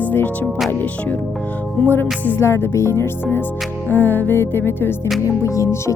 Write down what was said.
Sizler için paylaşıyorum. Umarım sizler de beğenirsiniz ve Demet Özdemir'in bu yeni